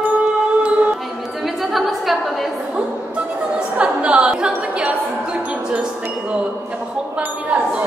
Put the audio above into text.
はい、めちゃめちゃ楽しかったです。本当に楽しかった。リハの時はすっごい緊張してたけど、やっぱ本番になると。